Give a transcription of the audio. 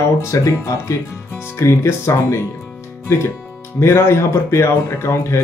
Out setting आपके screen के सामने ही है। देखिए मेरा यहाँ पर पे आउट अकाउंट है।